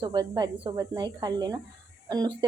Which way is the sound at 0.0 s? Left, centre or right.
Centre.